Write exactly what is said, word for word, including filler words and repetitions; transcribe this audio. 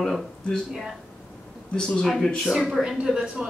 Don't know. This, Yeah. I'm this looks like a good show. Super into this one.